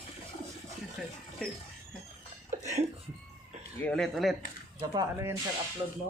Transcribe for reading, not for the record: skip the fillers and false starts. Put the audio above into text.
Sige, ulit, ulit. Isa pa. Ano yan, sir? Upload mo?